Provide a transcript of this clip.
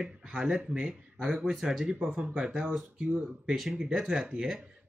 हालत में अगर कोई सर्जरी परफॉर्म करता है और उसकी पेशेंट की डेथ हो जाती है।